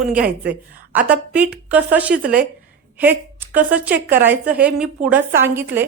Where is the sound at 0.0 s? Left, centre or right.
Centre.